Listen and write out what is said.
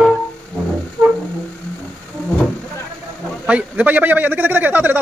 പയ്യെ പയ്യെ പയ്യെ, നിക്ക് നിക്ക് നിക്ക്, താത്തല്ലേ.